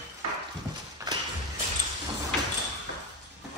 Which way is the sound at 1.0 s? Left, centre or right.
Centre.